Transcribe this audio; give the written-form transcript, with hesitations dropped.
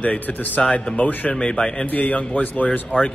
To decide the motion made by NBA YoungBoy's lawyers arguing.